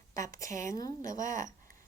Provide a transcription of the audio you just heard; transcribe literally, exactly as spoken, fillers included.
ตับแข็งหรือว่า